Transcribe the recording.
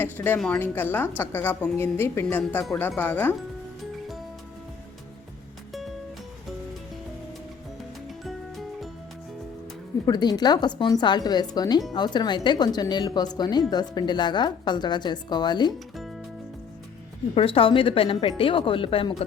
Next day morning కల్లా చక్కగా పొంగింది పిండి అంతా కూడా బాగా. ఇప్పుడు దీంట్లో ఒక స్పూన్ సాల్ట్ వేసుకొని అవసరమైతే కొంచెం నీళ్లు పోసుకొని దోసపిండిలాగా పలచగా చేసుకోవాలి. ఇప్పుడు స్టవ్ మీద పెనం పెట్టి ఒక ఉల్లిపాయ ముక్క